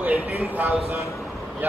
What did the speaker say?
18,000.